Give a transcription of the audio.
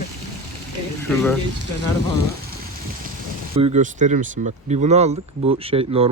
Şurada. Geç Fener fanı. Suyu gösterir misin? Bak bir bunu aldık. Bu şey normal.